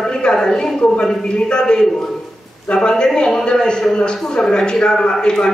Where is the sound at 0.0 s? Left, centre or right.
Centre.